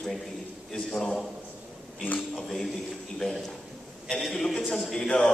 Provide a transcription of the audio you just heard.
20 is going to be a very big event. And if you look at some data